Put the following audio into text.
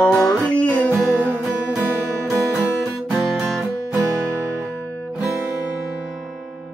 Only you.